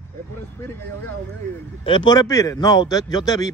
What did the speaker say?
Es por Spirit que yo viajo, mi líder. ¿Es por Spirit? No, yo te vi.